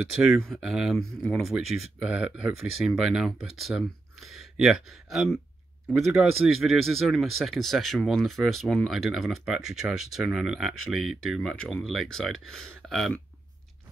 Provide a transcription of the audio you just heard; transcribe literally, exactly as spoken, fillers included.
Two, um, one of which you've uh, hopefully seen by now. But um, yeah, um, with regards to these videos, this is only my second session one. The first one, I didn't have enough battery charge to turn around and actually do much on the lakeside. Um,